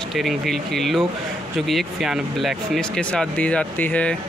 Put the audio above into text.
Steering wheel की look जो कि एक piano black finish के साथ दी जाती है।